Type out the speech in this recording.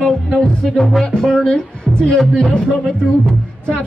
No cigarette burning. TABF coming through. Top.